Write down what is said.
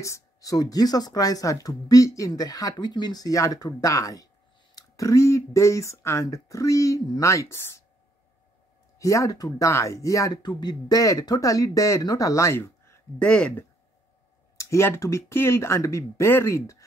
So Jesus Christ had to be in the heart, which means he had to die. 3 days and 3 nights. He had to die. He had to be dead, totally dead, not alive, dead. He had to be killed and be buried.